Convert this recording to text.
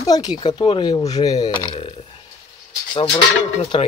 Собаки, которые уже соображают на троих.